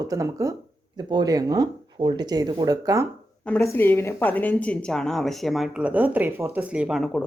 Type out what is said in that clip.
നമുക്ക് ഇതുപോലെ അങ്ങ് ഫോൾഡ് ചെയ്ത് കൊടുക്കാം. നമ്മുടെ സ്ലീവിന് 15 ഇഞ്ചാണ് ആവശ്യമായിട്ടുള്ളത്. 3/4 സ്ലീവാണ്.